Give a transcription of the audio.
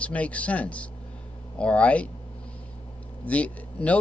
Makes sense. All right. No.